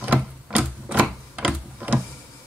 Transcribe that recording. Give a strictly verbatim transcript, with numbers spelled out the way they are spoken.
(no speech)